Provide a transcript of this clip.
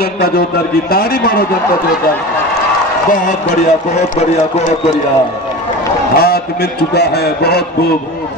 जनता जोरदार की ताड़ी मारो, जनता जोरदार। बहुत बढ़िया, बहुत बढ़िया, बहुत बढ़िया। हाथ मिल चुका है, बहुत खूब।